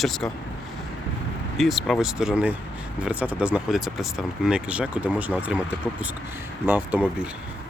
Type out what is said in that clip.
І з правої сторони дверцята, де знаходиться представник ЖЕКу, де можна отримати пропуск на автомобіль.